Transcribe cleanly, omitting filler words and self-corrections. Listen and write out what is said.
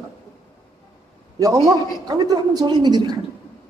Ya Allah, kami telah menzalimi diri kami.